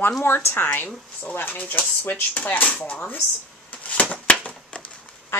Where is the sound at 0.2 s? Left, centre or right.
Left.